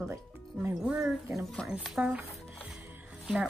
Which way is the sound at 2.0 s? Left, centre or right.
Centre.